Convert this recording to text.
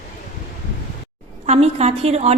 আমি কাঁথির।